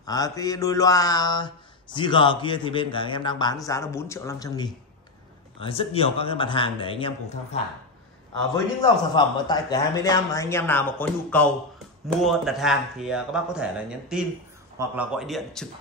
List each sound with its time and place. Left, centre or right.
0.0 s mantra: centre
9.1 s mantra: centre
12.2 s speech: centre